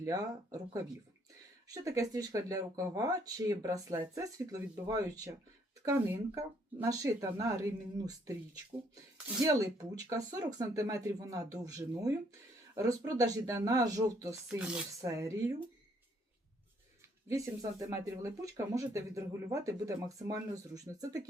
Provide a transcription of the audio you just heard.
Для рукавів. Що таке стрічка для рукава чи браслет? Це світловідбиваюча тканинка, нашита на ремінну стрічку. Є липучка, 40 см вона довжиною. Розпродаж іде на жовто-синю серію. 8 см липучка, можете відрегулювати, буде максимально зручно. Це такі